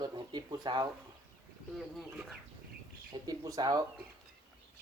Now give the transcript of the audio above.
รถให้ติปผู้สาว ให้ติปผู้สาว